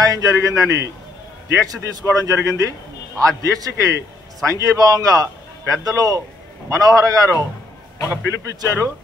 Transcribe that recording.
అన్యాయం జరిగిందని దీక్ష తీసుకోవడం జరిగింది. ఆ దీక్షకి సంఘీభావంగా పెద్దలు మనోహర్ గారు ఒక పిలుపు ఇచ్చారు.